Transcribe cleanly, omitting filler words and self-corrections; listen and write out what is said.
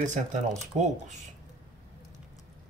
Acrescentando aos poucos.